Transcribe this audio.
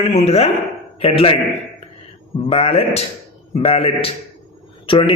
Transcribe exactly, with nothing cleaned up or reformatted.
ముందుగా headline ballot ballot. చూడండి.